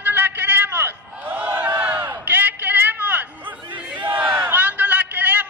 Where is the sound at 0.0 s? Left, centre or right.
Right.